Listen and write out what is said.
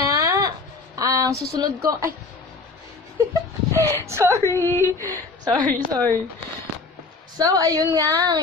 Ang susunod ko, ay! Sorry! Sorry, sorry. So, ayun nga.